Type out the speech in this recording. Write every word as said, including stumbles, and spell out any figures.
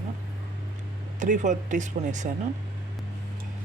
Three fourth tea spoon వేసాను.